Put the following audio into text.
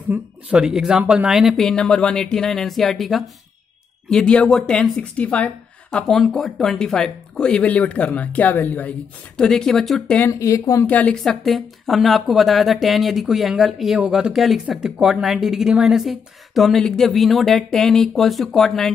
Sorry example 9 है, page number 189 NCERT का। ये दिया हुआ tan 65 upon cot 25 को इवेल्युएट करना है, क्या वैल्यू आएगी। तो देखिए बच्चों tan A को हम क्या लिख सकते हैं, हमने आपको बताया था tan यदि कोई एंगल A होगा तो क्या लिख सकते हैं, cot 90 degree minus A। तो हमने लिख दिया we know that tan equals to cot 90।